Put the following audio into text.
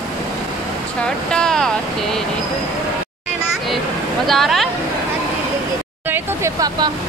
छोटा तेरी मजा आ रहा है? गए तो थे पापा।